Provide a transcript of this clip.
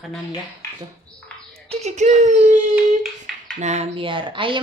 Makanan ya tuh. Nah, biar ayam.